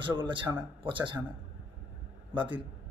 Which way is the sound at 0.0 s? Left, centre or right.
Centre.